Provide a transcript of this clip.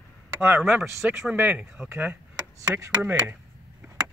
All right, remember, 6 remaining, okay? 6 remaining.